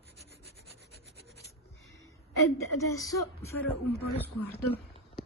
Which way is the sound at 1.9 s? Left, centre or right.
Centre.